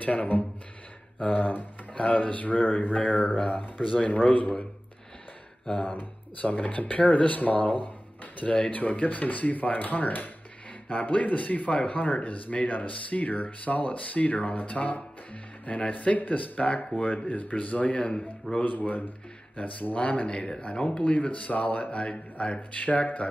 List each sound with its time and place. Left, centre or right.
0.0 s speech: left
1.2 s speech: left
2.0 s speech: left
5.7 s speech: left
18.9 s speech: left
20.2 s speech: left